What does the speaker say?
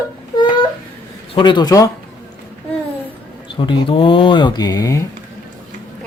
소리도 줘? 응. 소리도 여기.